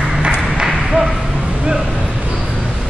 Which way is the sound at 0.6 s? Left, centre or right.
Centre.